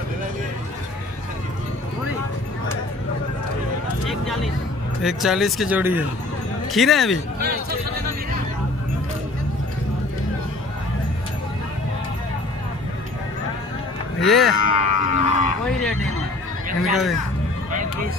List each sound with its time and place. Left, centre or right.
5.0 s speech: centre
14.2 s speech: centre
14.6 s a sound: right
16.8 s speech: centre